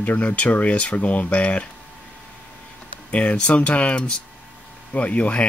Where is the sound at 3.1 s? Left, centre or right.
Left.